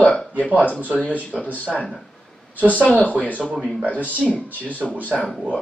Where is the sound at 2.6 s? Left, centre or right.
Left.